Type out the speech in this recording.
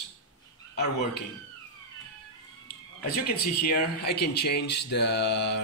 Are working. As you can see here, I can change the